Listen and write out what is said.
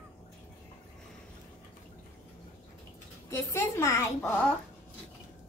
This is my bowl.